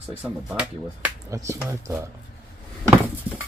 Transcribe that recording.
Looks like something to bop you with. That's what I thought.